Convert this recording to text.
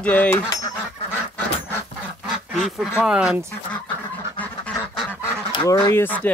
Day. P for pond. Glorious day.